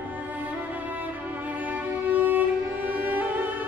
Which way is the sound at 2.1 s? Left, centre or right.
Right.